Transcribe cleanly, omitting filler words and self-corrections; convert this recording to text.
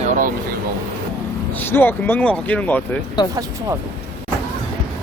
여러 음식을 먹어. 신호가 금방금방 바뀌는 것 같아. 40초 하죠.